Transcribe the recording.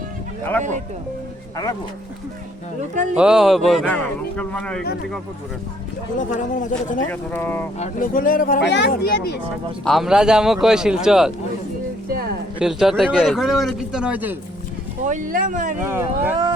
ও হয় বল। না না, লোকাল মানে এখান থেকে অল্প দূরে। থেকে ধরো। আমরা যাবো কই? শিলচর। শিলচর থেকে। কইলা মারি।